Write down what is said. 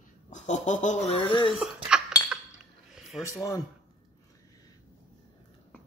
Oh, there it is. First one.